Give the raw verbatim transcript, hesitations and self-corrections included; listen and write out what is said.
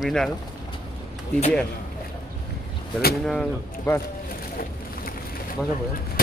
Terminal T B S. Terminal bas. Bas apa ya?